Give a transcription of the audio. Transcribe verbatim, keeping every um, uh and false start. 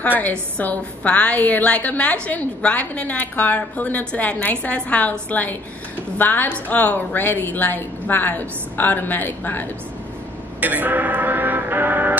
Car is so fire. Like, imagine driving in that car, pulling up to that nice ass house, like vibes already, like vibes, automatic vibes. Baby.